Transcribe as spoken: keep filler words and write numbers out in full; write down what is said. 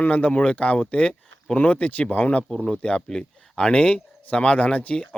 आनंदामुळे काय होते? पूर्णतेची भावना पूर्ण होते आपली आणि समाधानाची.